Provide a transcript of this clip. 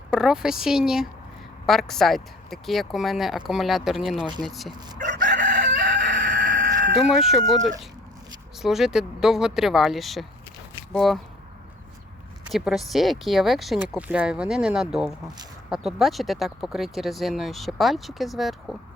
Професійні Parkside, такі, як у мене акумуляторні ножниці. Думаю, що будуть служити довготриваліше, бо ті прості, які я в екшені купляю, вони ненадовго. А тут, бачите, так покриті резиною ще пальчики зверху.